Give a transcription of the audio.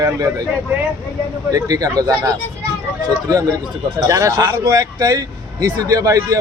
লইয়া যাইব। টেকনিক আমরা জানা আছে, শত্রু আমাদের কিছু কথা হারবো একটাই, নিচে দিয়ে বাই দিয়ে।